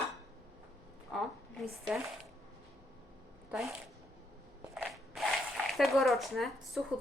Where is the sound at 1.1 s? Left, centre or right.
Centre.